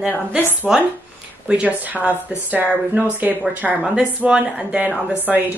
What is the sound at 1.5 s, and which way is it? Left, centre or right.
Speech, right.